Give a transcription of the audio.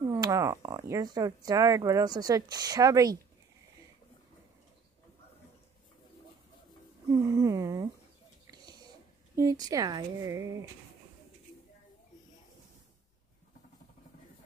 Oh, you're so tired, but also so chubby. You're tired.